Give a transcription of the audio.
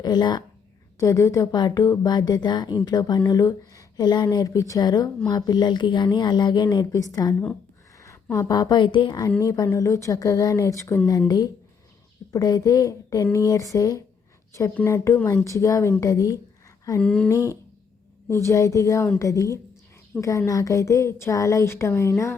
ఎలా చదువుతో పాటు బాధ్యత, ఇంట్లో పనులు ఎలా నేర్పించారో మా పిల్లలకి కానీ అలాగే నేర్పిస్తాను. మా పాప అయితే అన్ని పనులు చక్కగా నేర్చుకుందండి. ఇప్పుడైతే 10 ఇయర్సే, చెప్పినట్టు మంచిగా వింటుంది, అన్నీ నిజాయితీగా ఉంటుంది. ఇంకా నాకైతే చాలా ఇష్టమైన.